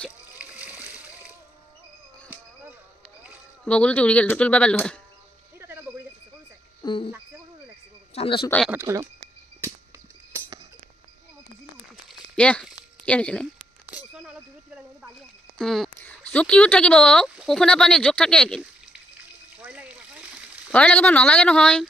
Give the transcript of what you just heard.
বগলীটো উৰি গ'ল, তুলিব পাৰিলো হয়। চাম দেচোন তই আগত গ'লেও। কি হৈছিলে? জোক কিহত থাকিব? শুকুনা পানীত জোক থাকে। ভয় লাগিব নালাগে নহয়।